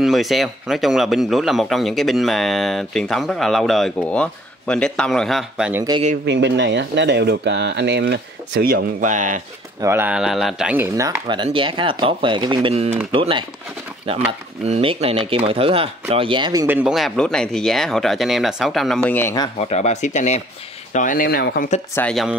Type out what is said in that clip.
10 cell. Nói chung là pin Plus là một trong những cái pin mà truyền thống rất là lâu đời của bên Dekton rồi ha. Và những cái viên pin này á, nó đều được anh em sử dụng và gọi là trải nghiệm nó và đánh giá khá là tốt về cái viên pin Plus này. Đó, mạch miết này này kia mọi thứ ha. Rồi giá viên pin 4A Plus này thì giá hỗ trợ cho anh em là 650.000 ha, hỗ trợ bao ship cho anh em. Rồi anh em nào mà không thích xài dòng